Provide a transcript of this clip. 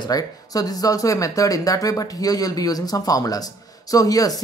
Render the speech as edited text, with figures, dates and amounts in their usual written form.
Right? So this is also a method in that way, but here you'll be using some formulas. So here